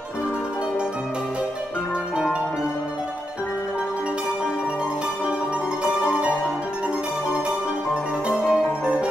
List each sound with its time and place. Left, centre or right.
7.9 s music: centre